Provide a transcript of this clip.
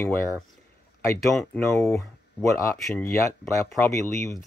Anywhere. I don't know what option yet, but I'll probably leave.